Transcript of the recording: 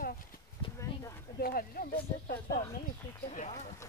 Då hade de bara borta ett tag när ni flyttade hit.